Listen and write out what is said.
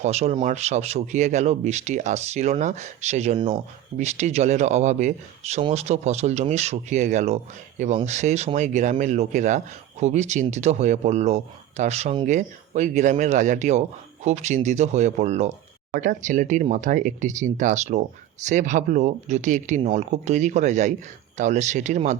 ফসল মাঠ সব শুকিয়ে গেল, বৃষ্টি আসছিল না, সেজন্য বৃষ্টির জলের অভাবে সমস্ত ফসল জমি শুকিয়ে গেল এবং সেই সময় গ্রামের লোকেরা খুবই চিন্তিত হয়ে পড়ল। তার সঙ্গে ওই গ্রামের রাজাটিও খুব চিন্তিত হয়ে পড়ল। হঠাৎ ছেলেটির মাথায় একটি চিন্তা আসলো। সে ভাবলো, যদি একটি নলকূপ তৈরি করা যায় তাহলে সেটির মাধ্যমে।